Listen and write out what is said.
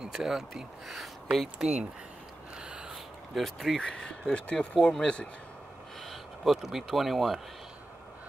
17, 18. There's three, there's still four missing. Supposed to be 21.